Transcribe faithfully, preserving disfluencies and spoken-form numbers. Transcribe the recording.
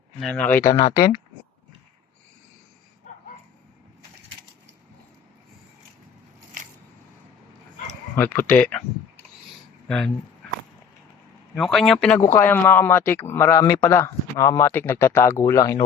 Na nakita natin. At puti. Yan. Yung kanyang pinaghukayan mga kamatik, marami pala. Mga kamatik, nagtatago lang.